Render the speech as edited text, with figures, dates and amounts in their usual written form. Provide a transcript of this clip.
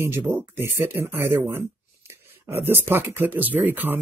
They fit in either one. This pocket clip is very common.